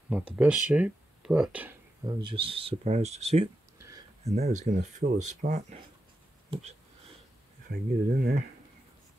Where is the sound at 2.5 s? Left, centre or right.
Right.